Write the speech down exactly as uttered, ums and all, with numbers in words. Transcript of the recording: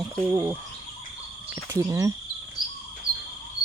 ครู กฐิน